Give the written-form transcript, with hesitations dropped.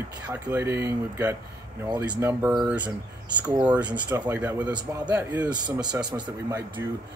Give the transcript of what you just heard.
Calculating, we've got, you know, all these numbers and scores and stuff like that with us. While that is some assessments that we might do